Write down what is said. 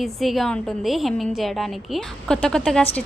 ఈజీగా ఉంటుంది హెమ్మింగ్ చేయడానికి. కొత్త కొత్తగా స్టిచ్.